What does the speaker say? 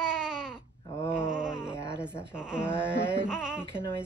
Oh yeah, does that feel good? You can always